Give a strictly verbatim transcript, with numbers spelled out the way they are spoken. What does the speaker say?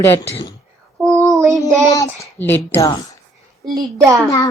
At Who lived at Lydda. Lydda.